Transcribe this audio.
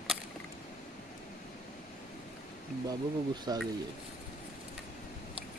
बाबू को गुस्सा आ गई है।